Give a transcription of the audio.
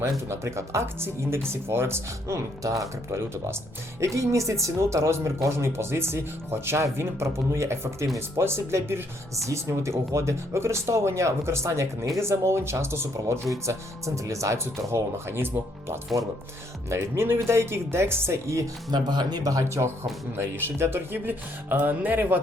Наприклад, акцій, індексів, Форекс, ну та криптовалюти, власне, який містить ціну та розмір кожної позиції, хоча він пропонує ефективний спосіб для бірж здійснювати угоди. Використання книги замовлень часто супроводжується централізацією торгового механізму платформи. На відміну від деяких DEX і небагатьох рішень для торгівлі,